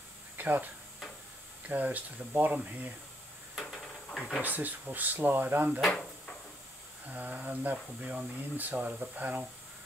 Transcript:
The cut goes to the bottom here because this will slide under, and that will be on the inside of the panel.